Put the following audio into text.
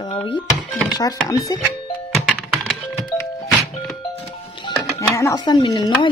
غويط، أنا مش عارفه امسك، يعني أنا أصلا من النوع.